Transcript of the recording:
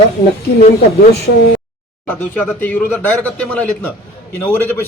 नक्की नेमका दोष दोषी आता ते विरोधात डायरेक्ट ते म्हणालेत ना की नवऱ्याचे पैसे.